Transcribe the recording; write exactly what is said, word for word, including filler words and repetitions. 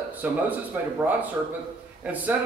So Moses made a bronze serpent and set